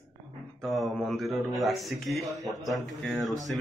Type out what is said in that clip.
ତ ମନ୍ଦିରରୁ ଆସିକି ବର୍ତ୍ତମାନ ଟିକେ ରୋଷେଇ।